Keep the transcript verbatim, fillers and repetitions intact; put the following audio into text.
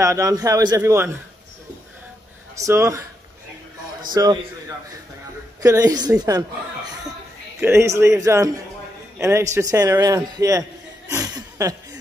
Done. How is everyone? So, so could have easily done. Could easily have done an extra ten around. Yeah.